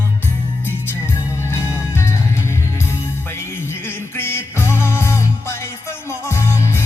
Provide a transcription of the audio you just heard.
ที่ชอบใจ ไปยืนกรีดร้องไปเฝ้ามอง